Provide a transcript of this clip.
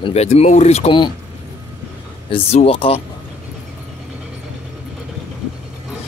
من بعد ما وريتكم الزواقه.